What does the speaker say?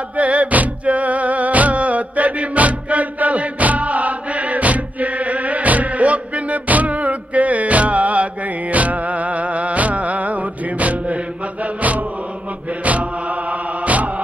دے وچ، تیݙی مقتل گاہ دے وچ، او بن برقعے آ ڳئیاں، اٹھی مل مظلوم بھرا۔